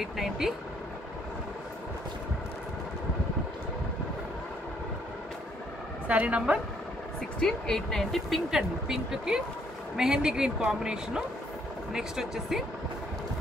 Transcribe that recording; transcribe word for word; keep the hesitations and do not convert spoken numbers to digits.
Eight ninety. Sari number sixteen eight ninety. Pink అండి, పింక్కి mehndi green combination. Next వచ్చేసి.